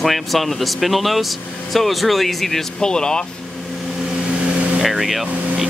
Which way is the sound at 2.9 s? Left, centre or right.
Centre.